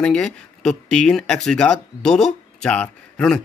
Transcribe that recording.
करेंगे तो 3x घात 2 2 4 ऋण।